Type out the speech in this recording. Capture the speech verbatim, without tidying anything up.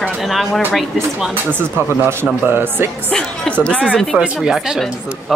And I want to rate this one. This is Papanash number six. So this no, isn't first reactions.